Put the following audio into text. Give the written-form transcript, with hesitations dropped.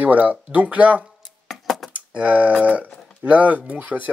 Et voilà. Donc là, bon, je suis assez